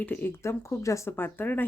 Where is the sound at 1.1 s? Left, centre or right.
Left.